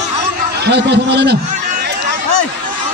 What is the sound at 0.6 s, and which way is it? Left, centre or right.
Speech, right.